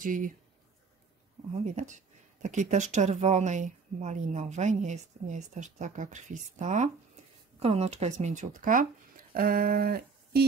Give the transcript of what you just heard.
O, widać? Takiej też czerwonej, malinowej. Nie jest też taka krwista. Koroneczka jest mięciutka. I